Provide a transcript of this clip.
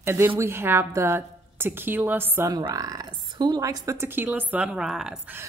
And then we have the Tequila Sunrise. Who likes the Tequila Sunrise?